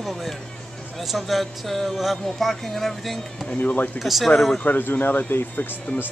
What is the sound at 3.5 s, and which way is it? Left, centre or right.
Speech, left.